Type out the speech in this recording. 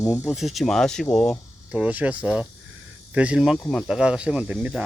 문 부수지 마시고 들어오셔서 드실 만큼만 따가시면 됩니다.